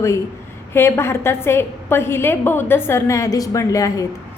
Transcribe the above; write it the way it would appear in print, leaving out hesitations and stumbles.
गवई हे भारताचे पहिले बौद्ध सरन्यायाधीश बनले आहेत.